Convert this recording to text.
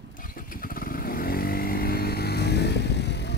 (no speech)